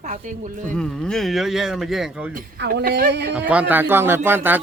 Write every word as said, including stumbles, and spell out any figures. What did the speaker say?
เปล่าเตงหมดเลย อื้อหือนี่เยอะแยะมาแย่งเขาอยู่ เอาแล้ว เอาป้อนตากล้องเลยป้อนตา